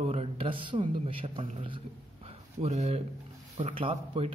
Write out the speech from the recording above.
ஒரு ட்ரெஸ்ஸு வந்து மெஷர் பண்ணுறதுக்கு ஒரு கிளாத் போயிட்டு.